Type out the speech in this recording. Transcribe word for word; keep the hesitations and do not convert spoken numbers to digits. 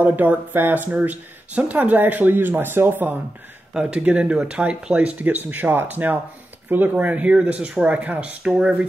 Of dark fasteners. Sometimes I actually use my cell phone uh, to get into a tight place to get some shots. Now, if we look around here, this is where I kind of store everything.